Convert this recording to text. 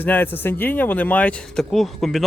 Відрізняється сидіння, вони мають таку комбіновану.